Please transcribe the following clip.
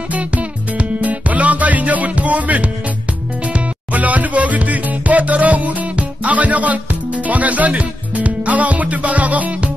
Olon kainyebut kumin, olon ibokiti kotorokun ak konyo kokeseni ak komutin mpaka ko.